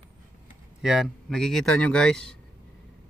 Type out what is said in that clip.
Yan, nakikita nyo guys.